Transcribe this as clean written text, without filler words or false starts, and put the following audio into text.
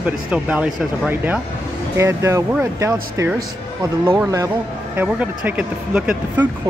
But it's still Bally's as of right now. And we're at downstairs on the lower level, and we're going to take a look at the food court.